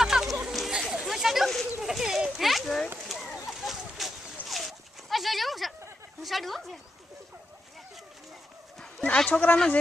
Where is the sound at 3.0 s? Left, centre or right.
Centre.